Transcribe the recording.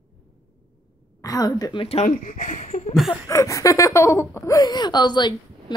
Ow, I bit my tongue. I was like,